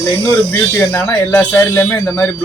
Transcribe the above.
இதுல இன்னொரு பியூட்டி என்னன்னா எல்லா சாரிலுமே இந்த மாதிரி.